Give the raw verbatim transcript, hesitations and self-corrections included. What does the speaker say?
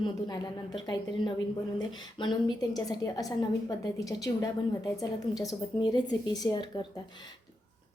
मधून आल्यानंतर काहीतरी नवीन बनवून दे, म्हणून मी त्यांच्यासाठी असा नवीन पद्धतीचा चिवडा बनवत आहे. चला, तुमच्यासोबत मी रेसिपी शेअर करते.